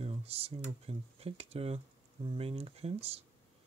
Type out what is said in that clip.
So single pin pick the remaining pins.